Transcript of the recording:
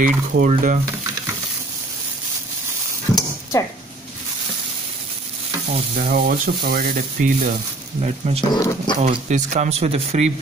Lid holder. Check. Oh, they have also provided a peeler. Let me check. Oh, this comes with a free